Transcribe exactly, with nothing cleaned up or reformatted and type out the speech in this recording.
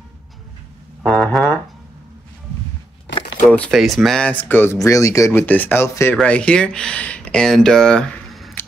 Uh-huh. Ghost face mask goes really good with this outfit right here. And uh,